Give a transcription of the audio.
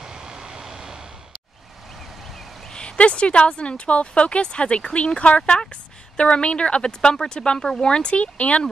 This 2012 Focus has a clean Carfax, the remainder of its bumper-to-bumper warranty, and